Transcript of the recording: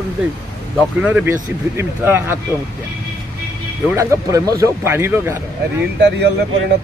ଦକ୍ଷିଣରେ ବେଶୀ film star ଆତ୍ମହତ୍ୟା। ଏଗୁଡ଼ାକ ପ୍ରେମ ସବୁ ପାଣିର ଗାର। ରିଲଟା ରିଅଲରେ ପରିଣତ।